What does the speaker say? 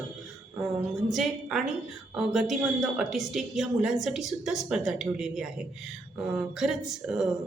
म्हणजे आणि गतिमंद, ऑटिस्टिक या मुलांसाठी सुद्धा स्पर्धा ठेवलेली आहे. खरंच.